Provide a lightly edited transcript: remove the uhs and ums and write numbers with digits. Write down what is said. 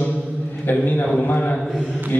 Hermina Brumana y